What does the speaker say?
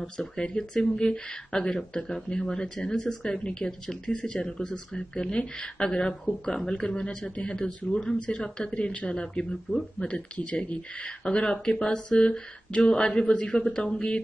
आप सब खैरियत से होंगे। अगर अब तक आपने हमारा चैनल सब्सक्राइब नहीं किया तो जल्दी से चैनल को सब्सक्राइब कर लें। अगर आप खूब का अमल करवाना चाहते हैं तो ज़रूर हमसे राब्ता करें, इंशाअल्लाह आपकी भरपूर मदद की जाएगी। अगर आपके पास जो आज मैं वजीफ़ा बताऊंगी।